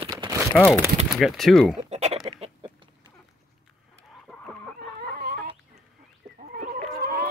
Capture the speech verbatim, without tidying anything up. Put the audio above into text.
Oh, you got two.